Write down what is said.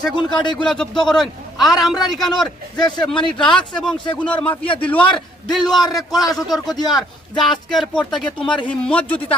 সেগুন কাঠ এইগুলা জব্দ করেন। আর আমরা ইখানোর যে মানে ড্রাগস এবং সেগুনের মাফিয়া দিলওয়ার কড়া সতর্ক দিয়ার যে আজকের পর থেকে তোমার হিম্মত যদি।